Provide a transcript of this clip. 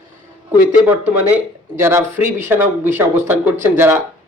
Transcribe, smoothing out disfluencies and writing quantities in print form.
কুয়েতে বর্তমানে যারা ফ্রি ভিসা অবস্থান করছেন, যারা